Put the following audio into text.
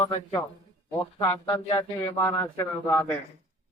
వచ్చాం. ఒక్క అంతర్జాతీయ విమానాశ్రయం రాలేదు.